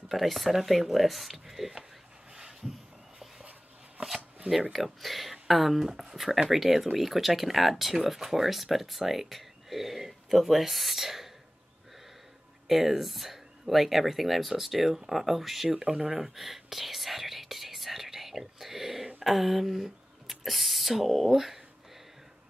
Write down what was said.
But I set up a list. There we go. For every day of the week, which I can add to, of course, but it's like the list is like everything that I'm supposed to do. Oh shoot. Oh no, no. Today's Saturday. Today's Saturday. So